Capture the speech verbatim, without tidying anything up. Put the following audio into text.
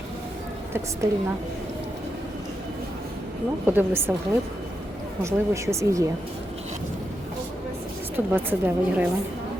Текстильна. Ну, подивлюся вглиб, можливо, щось і є. сто двадцять дев'ять гривень.